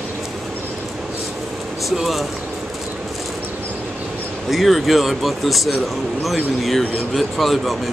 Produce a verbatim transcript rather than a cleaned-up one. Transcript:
So, uh, a year ago I bought this at, oh, not even a year ago, but probably about maybe.